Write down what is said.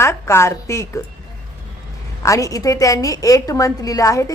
कार्तिक. आणि इथे त्यांनी 8 मंथ लिहिलं आहे. ते.